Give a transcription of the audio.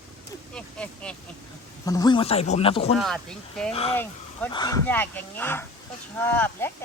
มันวิ่งมาใส่ผมนะทุกคน ชอบจริงๆ คนกินยากอย่างนี้ก็ชอบเหลือ